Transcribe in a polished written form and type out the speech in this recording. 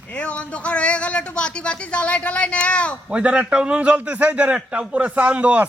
এ অন্ধকার হয়ে গেল, একটু বাতি বাতি জ্বালাই টালাই নাও। ওই ধারে একটা উনুন জ্বলতেছে, এই ধারে একটা, উপরে চান্দও আছে।